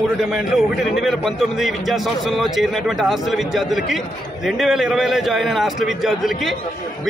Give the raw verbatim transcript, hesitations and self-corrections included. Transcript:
మూడు డిమాండ్లు. ఒకటి, రెండు వేల పంతొమ్మిది విద్యా సంవత్సరంలో చేరినటువంటి హాస్టల్ విద్యార్థులకి, రెండు వేల ఇరవైలో జాయిన్ అయిన హాస్టల్ విద్యార్థులకి.